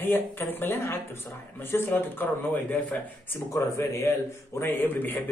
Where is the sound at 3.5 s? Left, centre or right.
Left.